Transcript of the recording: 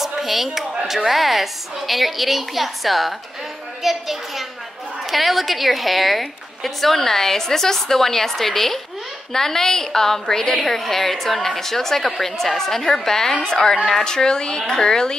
Pink dress. And you're eating pizza. Get the camera. Can I look at your hair? It's so nice. This was the one yesterday. Nanay braided her hair. It's so nice. She looks like a princess. And her bangs are naturally curly.